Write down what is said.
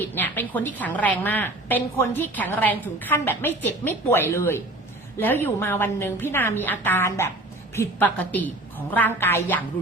เนี่ยเป็นคนที่แข็งแรงมาก เป็นคนที่แข็งแรงถึงขั้นแบบไม่เจ็บไม่ป่วยเลย แล้วอยู่มาวันหนึ่งพี่นามีอาการแบบผิดปกติของร่างกายอย่างรุน